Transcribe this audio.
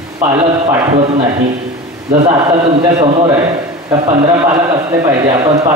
पालक पाठवत नाही. जसं आता तुमच्या समोर आहे तर 15 पालक असले पाहिजे. आपण.